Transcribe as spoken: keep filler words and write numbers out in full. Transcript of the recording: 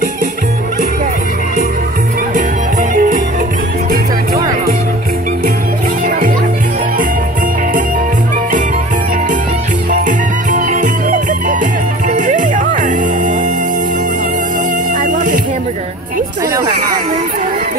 These kids are adorable. They really are. I love this hamburger. I know her mom.